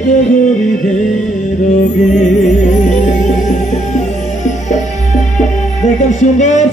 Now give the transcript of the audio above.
Ekdom sundor.